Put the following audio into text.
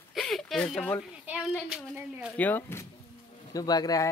फिर से बोल। क्यों क्यों भाग रहा है?